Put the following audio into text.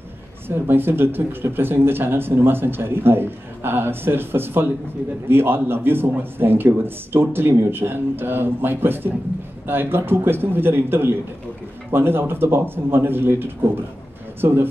Sir, myself Ritwik, representing the channel Cinema Sanchari. Hi. Sir, first of all, let me say that we all love you so much, sir. Thank you. It's totally mutual. And my question, I've got two questions which are interrelated. Okay. One is out of the box and one is related to Cobra. So the